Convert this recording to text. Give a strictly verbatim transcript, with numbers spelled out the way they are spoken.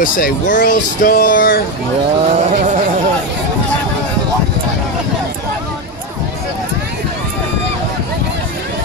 Say World Star. Yeah.